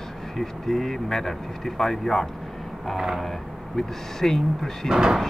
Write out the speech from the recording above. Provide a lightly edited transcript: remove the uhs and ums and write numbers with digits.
50 meter, 55 yard, with the same procedure.